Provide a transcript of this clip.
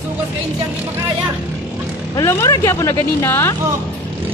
Sukas ka insyang di makaya. Alam mo ra gyapon na ganina. Oh.